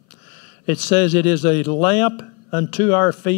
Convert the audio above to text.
It says it is a lamp unto our feet.